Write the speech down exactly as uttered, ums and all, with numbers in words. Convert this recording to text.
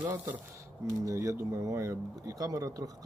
М, Я думаю, має і камера трохи.